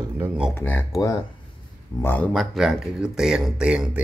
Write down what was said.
Nó ngột ngạt quá, mở mắt ra cái cứ tiền tiền.